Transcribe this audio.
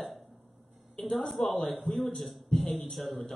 In dodgeball, like, we would just peg each other with